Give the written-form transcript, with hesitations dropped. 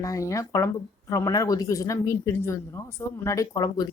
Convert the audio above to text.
ஏன்னா குழம்பு ரொம்ப நேரம் கொதிக்க வச்சோன்னா மீன் பிரிஞ்சு வந்துடும். ஸோ முன்னாடியே குழம்பு கொதிக்க.